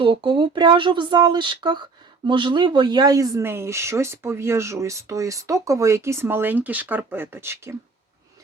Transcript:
Стокову пряжу в залишках, можливо, я із неї щось пов'яжу, із тої стокової якісь маленькі шкарпеточки.